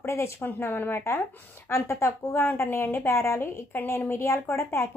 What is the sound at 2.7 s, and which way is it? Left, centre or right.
Speech, left.